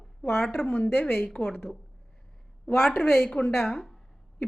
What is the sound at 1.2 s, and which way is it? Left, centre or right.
Speech, left.